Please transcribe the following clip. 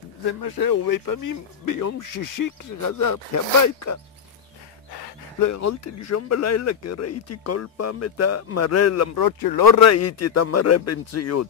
זה מה שהרבה פעמים ביום שישי כשחזרתי הביתה, לא יכולתי לישון בלילה כי ראיתי כל פעם את המראה, למרות שלא ראיתי את המראה במציאות.